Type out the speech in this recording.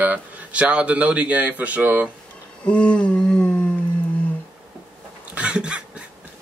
Shout out to Noti Gang for sure.